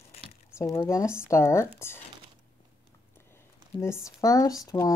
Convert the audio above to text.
So we're going to start. This first one.